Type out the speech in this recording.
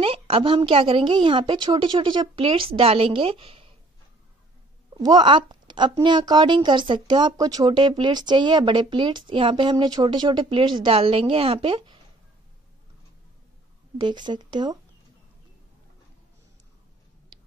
अब हम क्या करेंगे, यहाँ पे छोटे छोटे जो प्लेट्स डालेंगे वो आप अपने अकॉर्डिंग कर सकते हो। आपको छोटे प्लेट्स चाहिए या बड़े प्लेट्स। यहाँ पे हमने छोटे छोटे प्लेट्स डाल लेंगे, यहाँ पे देख सकते हो।